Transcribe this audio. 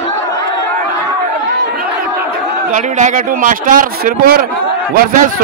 Gadhvi tiger 2 master Shirpur versus.